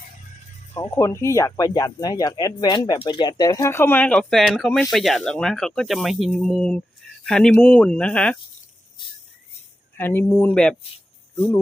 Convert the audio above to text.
ของคนที่อยากประหยัดนะ อยาก advance แบบประหยัด แต่ถ้าเขามากับแฟนเขาไม่ประหยัดหรอกนะเขาก็จะมาฮันนีมูนนะคะ ฮันนีมูนแบบ ห